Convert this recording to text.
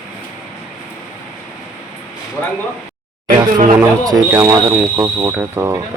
মনে হচ্ছে এটা আমাদের মুখোশ বটে। তো।